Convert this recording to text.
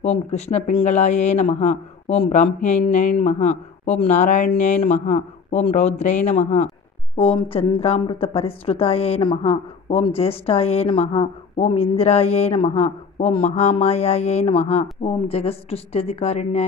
ఓం కృష్ణపింగళాయై నమః. ఓం బ్రాహ్మ్యై నమః. ఓం నారాయణ్యై నమః. ఓం రౌద్రై నమః. ఓం చంద్రామృతపరిసృతాయై నమః. ఓం జ్యేష్ఠాయై నమః. ఓం ఇందిరాయై నమః. ఓం మహామాయాయై నమః. ఓం జగత్సృష్ట్యధికారిణ్యాయ.